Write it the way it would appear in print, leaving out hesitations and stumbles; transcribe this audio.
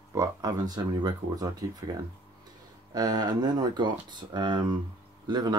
But having so many records, I keep forgetting. And then I got Living.